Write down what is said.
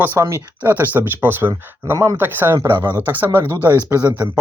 Posłami, to ja też chcę być posłem. No mamy takie same prawa. No tak samo jak Duda jest prezydentem.